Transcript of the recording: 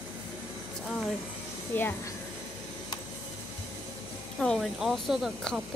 Yeah. Oh, and also the couple.